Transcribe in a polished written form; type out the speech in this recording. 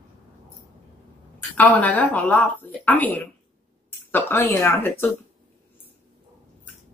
Oh, and I got some lobster. I mean, some onion out here too.